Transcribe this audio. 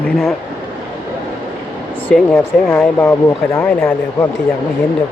นะฮะ เสียงแหบเสียงหายบาวบัวก็ได้นะฮะเดี๋ยวความที่อยากมาเห็นเดี๋ยว